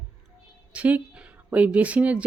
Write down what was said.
ঠিক ওই বেসিনের।